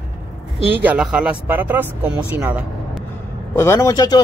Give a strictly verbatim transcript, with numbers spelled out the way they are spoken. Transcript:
Y ya la jalas para atrás como si nada. Pues bueno, muchachos.